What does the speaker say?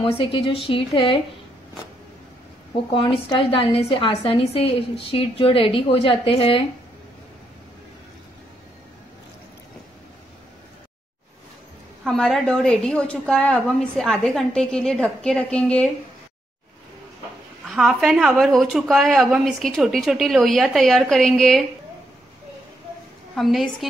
समोसे की जो शीट है वो कॉर्न स्टार्च डालने से आसानी से शीट जो रेडी हो जाते हैं। हमारा डो रेडी हो चुका है। अब हम इसे आधे घंटे के लिए ढक के रखेंगे। Half an hour हो चुका है। अब हम इसकी छोटी छोटी लोइयां तैयार करेंगे। हमने इसकी